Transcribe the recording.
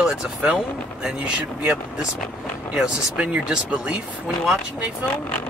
It's a film, and you should be able to suspend your disbelief when you're watching a film.